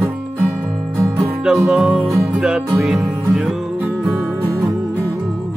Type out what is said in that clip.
The love that we knew.